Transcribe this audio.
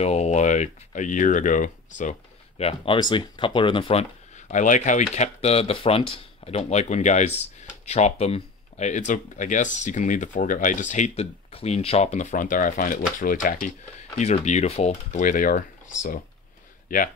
Like a year ago. So yeah, obviously coupler in the front. I like how he kept the front. I don't like when guys chop them. I guess you can leave the foregrip. I just hate the clean chop in the front there. I find it looks really tacky. These are beautiful the way they are. So yeah.